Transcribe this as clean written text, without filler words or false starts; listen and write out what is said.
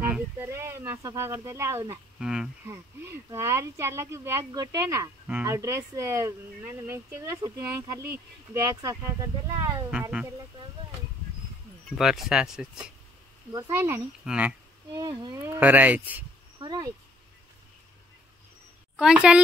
ତା ଭିତରେ ମା ସଫା କରିଦେଲେ ଆଉ ନା। ଭାରି ଚାଲାକି। ବ୍ୟାଗ ଗୋଟେ ନା ଆଉ ଡ୍ରେସ୍ ମାନେ ମେଞ୍ଚେ ଗୁଡ଼ା, ସେଥିପାଇଁ ଖାଲି ବ୍ୟାଗ ସଫା କରିଦେଲା ଆଉ ଭାରି ଚାଲାକ ବାବୁ ଆଉ। ବର୍ଷା ଆସୁଛି। ବର୍ଷା ହେଲାଣି? ନା। ଏ ହେ। ଖରା ହେଇଛି। ଖରା ହେଇଛି। କଣ ଚାଲି।